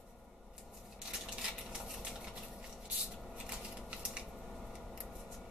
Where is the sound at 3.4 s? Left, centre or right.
Centre.